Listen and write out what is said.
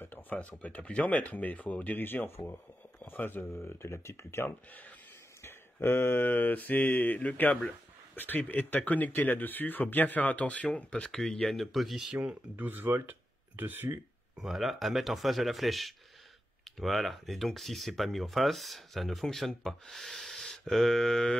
Être en face, on peut être à plusieurs mètres, mais il faut diriger en face de la petite lucarne. C'est le câble strip est à connecter là-dessus. Il faut bien faire attention parce qu'il y a une position 12 volts dessus. Voilà, à mettre en face de la flèche. Voilà. Et donc si c'est pas mis en face, ça ne fonctionne pas.